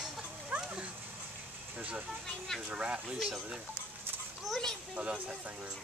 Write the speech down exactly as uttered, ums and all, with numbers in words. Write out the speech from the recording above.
There's a there's a rat loose over there. Oh, that's that thing.